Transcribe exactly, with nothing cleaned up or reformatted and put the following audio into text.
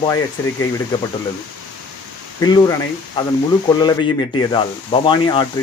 அபாய எச்சரிக்கை விடுக்கப்பட்டுள்ளது. பில்லூர் அணை அதன் முழு கொள்ளளவையும் எட்டியதால் பவானி ஆற்றில்.